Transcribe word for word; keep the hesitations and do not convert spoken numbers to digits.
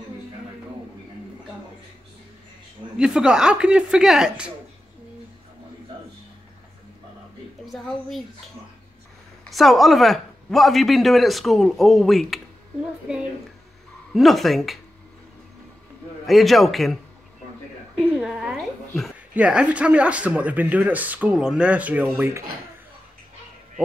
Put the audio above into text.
You forgot. How can you forget? It was a whole week. So, Oliver, what have you been doing at school all week? Nothing. Nothing? Are you joking? No. Yeah, every time you ask them what they've been doing at school or nursery all week,